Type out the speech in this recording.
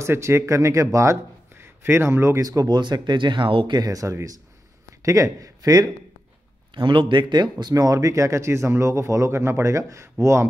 से चेक करने के बाद फिर हम लोग इसको बोल सकते हैं जी हाँ ओके है सर्विस, ठीक है। फिर हम लोग देखते हैं उसमें और भी क्या क्या चीज़ हम लोगों को फॉलो करना पड़ेगा, वो।